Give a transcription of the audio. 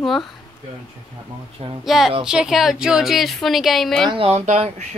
What? Go and check out my channel. Yeah, check out George's Funny Gaming. Hang on, don't.